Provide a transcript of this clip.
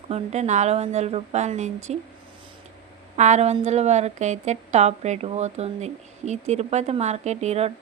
చూసుకుంటే 400 రూపాయల నుంచి 600 వరకు అయితే టాప్ రేటు పోతుంది. ఈ తిరుపతి మార్కెట్ ఈరోజు.